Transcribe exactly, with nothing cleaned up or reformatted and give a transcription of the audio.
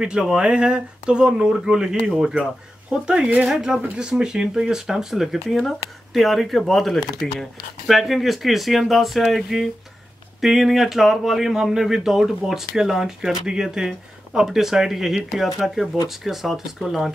लवाए हैं तो वो नूरगुल ही होगा। होता ये है जब जिस मशीन पे ये स्टैंप्स लगती हैं ना, तैयारी के बाद लगती हैं। पैकिंग इसकी इसी अंदाज से आएगी। तीन या चार वॉल्यूम हमने विदाउट बॉक्स के लॉन्च कर दिए थे। अब डिसाइड यही किया था कि बॉक्स के साथ इसको लॉन्च।